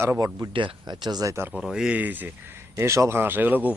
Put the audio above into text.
আরো বটবুড্ডা। আচ্ছা যাই, তারপর এই যে এই সব হাঁস এগুলো।